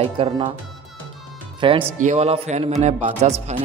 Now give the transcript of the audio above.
करना। फ्रेंड्स, ये वाला फ़ैन मैंने बजाज।